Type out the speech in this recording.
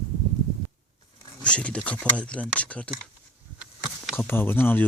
Bu şekilde kapağı buradan çıkartıp kapağı buradan alıyoruz.